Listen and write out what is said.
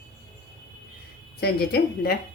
செஞ்சுட்டு இந்த